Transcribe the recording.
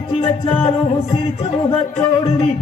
வச்சாலும் சிரிச்ச முகத்தோடு நீ.